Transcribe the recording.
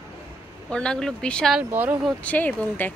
ওড়নাগুলো বিশাল বড় হচ্ছে এবং।